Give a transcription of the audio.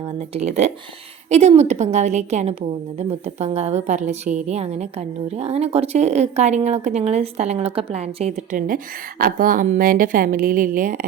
വന്നിട്ടുള്ളത്. ഇത് മുത്തപ്പൻകാവിലേക്കാണ് പോകുന്നത്. മുത്തപ്പൻകാവ്, പെരളശ്ശേരി, അങ്ങനെ കണ്ണൂർ, അങ്ങനെ കുറച്ച് കാര്യങ്ങളൊക്കെ ഞങ്ങൾ സ്ഥലങ്ങളൊക്കെ പ്ലാൻ ചെയ്തിട്ടുണ്ട്. അപ്പോൾ അമ്മേന്റെ ഫാമിലിയിലില്ലേ.